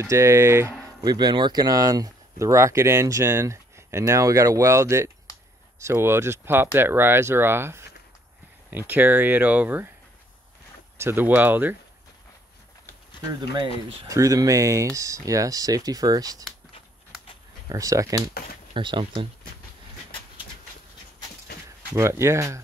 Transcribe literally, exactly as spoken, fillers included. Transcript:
Today we've been working on the rocket engine, and now we gotta weld it. So we'll just pop that riser off and carry it over to the welder. Through the maze. Through the maze, yes, safety first. Or second, or something. But yeah.